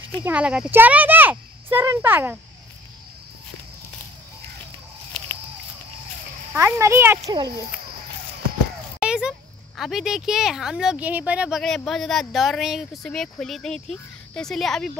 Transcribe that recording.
ठीक यहाँ लगाते चले दे सरन पागल। आज मरी अच्छे गड़िए ये सब। अभी देखिए हम लोग यहीं पर बकरे बहुत ज़्यादा दौड़ रहे हैं क्योंकि सुबह खुली नहीं थी, तो इसलिए अभी।